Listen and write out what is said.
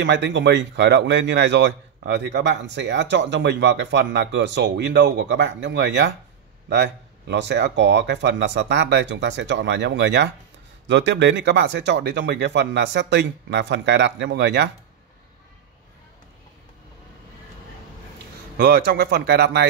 Máy tính của mình khởi động lên như này rồi thì các bạn sẽ chọn cho mình vào cái phần là cửa sổ Windows của các bạn nhé mọi người nhé. Đây, nó sẽ có cái phần là Start đây, chúng ta sẽ chọn vào nhé mọi người nhé. Rồi tiếp đến thì các bạn sẽ chọn đến cho mình cái phần là Setting, là phần cài đặt nhé mọi người nhé. Rồi trong cái phần cài đặt này.